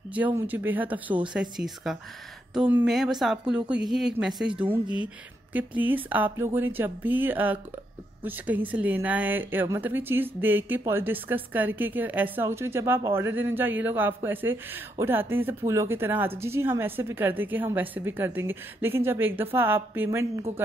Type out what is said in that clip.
जो मुझे बेहद अफसोस है इस चीज़ का। तो मैं बस आपको लोगों को यही एक मैसेज दूंगी कि प्लीज़ आप लोगों ने जब भी कुछ कहीं से लेना है, मतलब ये चीज़ देख के डिस्कस करके कि ऐसा हो, चुकी जब आप ऑर्डर देने जाओ ये लोग आपको ऐसे उठाते हैं जैसे फूलों की तरह आते, जी जी हम ऐसे भी कर देंगे, हम वैसे भी कर देंगे, लेकिन जब एक दफ़ा आप पेमेंट उनको।